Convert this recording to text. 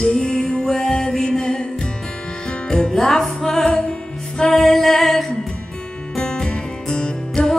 Ewine e blafre freileggen.